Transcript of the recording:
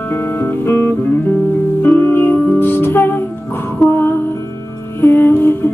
And you stay quiet.